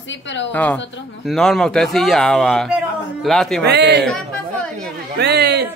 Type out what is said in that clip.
Sí, pero nosotros no. Norma, usted sí ya va. Lástima que... Ve.